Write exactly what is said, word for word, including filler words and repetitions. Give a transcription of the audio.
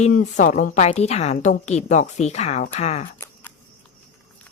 สอดลงไปที่ฐานตรงกลีบดอกสีขาวค่ะ